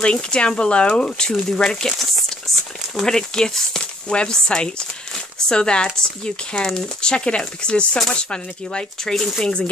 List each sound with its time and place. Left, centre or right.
0.0 s speech: centre